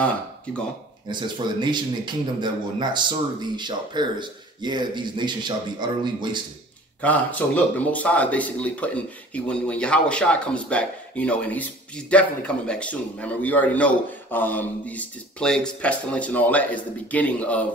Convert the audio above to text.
Keep going. And it says, for the nation and kingdom that will not serve thee shall perish. Yea, these nations shall be utterly wasted. So look, the Most High is basically putting, when Yahawashi comes back, you know, and he's definitely coming back soon. Remember, we already know these plagues, pestilence, and all that is the beginning of